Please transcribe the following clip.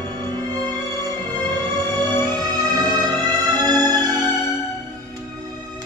(no speech)